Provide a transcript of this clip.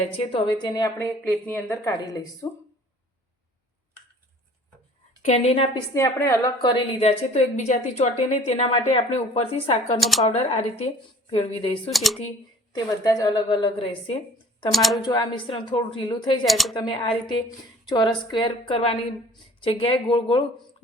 છે. તો હવે તેને આપણે એક પ્લેટની અંદર કાઢી લઈશું. કેન્ડીના પીસને આપણે અલગ કરી લીધા છે, તો એકબીજાથી ચોટે નહીં તેના માટે આપણે ઉપરથી સાકરનો પાવડર આ રીતે ફેરવી દઈશું, જેથી તે બધા જ અલગ અલગ રહેશે. તમારું જો આ મિશ્રણ થોડું ઢીલું થઈ જાય તો તમે આ રીતે ચોરસ સ્ક્વેર કરવાની જગ્યાએ ગોળ ગોળ.